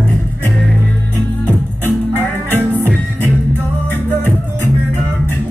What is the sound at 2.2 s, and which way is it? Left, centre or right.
Music, left.